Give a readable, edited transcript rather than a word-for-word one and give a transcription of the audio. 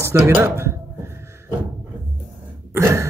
Snug it up.